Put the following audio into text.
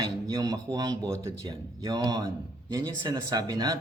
Yung makuhang boto dyan. Yon. Yan yung sinasabi natin.